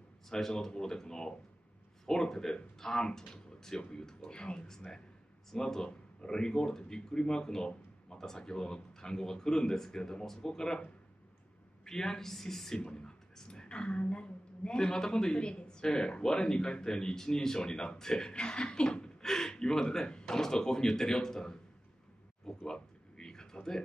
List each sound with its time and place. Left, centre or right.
0.3 s speech: centre
11.8 s speech: centre
12.8 s a woman's voice: left
22.6 s a sound: centre